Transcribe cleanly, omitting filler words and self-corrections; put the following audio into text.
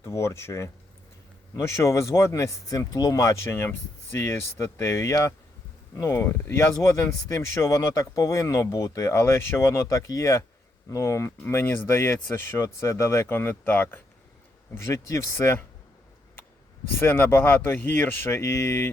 Творчої. Ну що, ви згодні з цим тлумаченням, з цією статтею? Ну, я згоден з тим, що воно так повинно бути, але що воно так є, ну, мені здається, що це далеко не так. В житті все набагато гірше і.